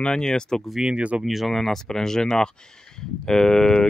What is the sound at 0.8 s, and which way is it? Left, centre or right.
Speech, right.